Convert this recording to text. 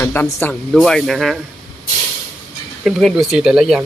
ตามสั่งด้วยนะฮะ เพื่อนๆดูสิแต่ละอย่าง